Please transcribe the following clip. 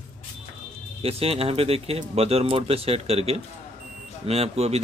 कैसे यहाँ पे देखिए बजर मोड पे सेट करके मैं आपको अभी।